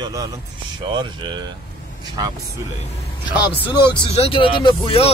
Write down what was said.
حالا الان تو شارژه کپسول این. کپسول اکسیژن که بدیم به پویا.